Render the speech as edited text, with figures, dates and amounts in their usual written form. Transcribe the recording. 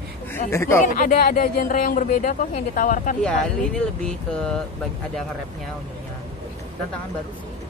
Mungkin ada genre yang berbeda kok yang ditawarkan. Iya, ini lebih ke ada nge-rapnya, unyonya. Tantangan baru sih.